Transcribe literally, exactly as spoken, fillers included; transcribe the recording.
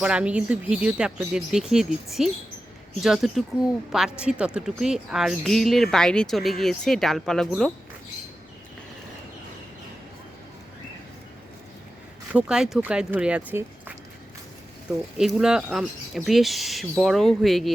আমি কিন্তু ভিডিওতে আপনাদের দেখিয়ে দিচ্ছি যতটুকু পারছি ততটুকুই। আর গ্রিলের বাইরে চলে গিয়েছে ডালপালাগুলো, থোকায় থোকায় ধরে আছে। তো এগুলা বেশ বড় হয়ে গিয়ে।